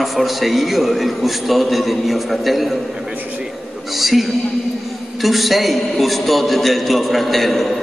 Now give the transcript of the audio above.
Forse io il custode del mio fratello? Invece sì, Sì, tu sei custode del tuo fratello.